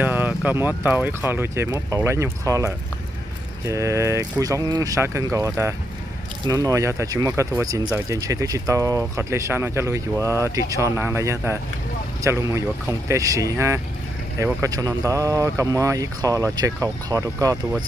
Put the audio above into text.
Có mó tàu ít kho luôn chế mó bảo lấy nhiều kho là chế cú giống sát cân cầu ta nó nói giờ ta chỉ mua cái thua xin giờ trên chơi tới chỉ tàu khọt lấy sao nó cho lui vừa chỉ cho nàng là giờ ta cho lui mua vừa không tết xí ha. Thếว่าก็cho nó đó có mua ít kho là chơi khẩu kho đâu có thua.